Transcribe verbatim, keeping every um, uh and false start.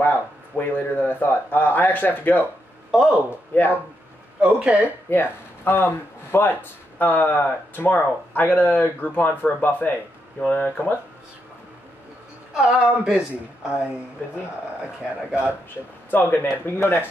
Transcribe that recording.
Wow, way later than I thought. Uh, I actually have to go. Oh. Yeah. Um, okay. Yeah. Um, but uh, tomorrow I got a Groupon for a buffet. You wanna come with? I'm busy. I Busy? Uh, I can't. I got Shit. It's all good, man. We can go next.